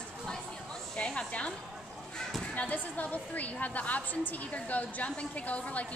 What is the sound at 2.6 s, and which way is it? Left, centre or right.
A woman's voice, left.